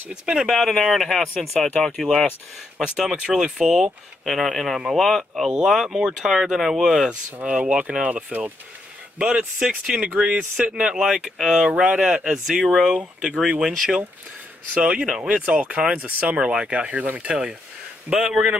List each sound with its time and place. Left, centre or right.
0.1 s speech: centre
0.5 s speech: centre
5.5 s speech: centre
9.2 s speech: centre
10.0 s speech: right; by 12.9 s centre
12.9 s speech: centre
15.4 s speech: right